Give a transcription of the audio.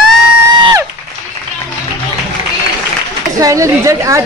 Final result uh.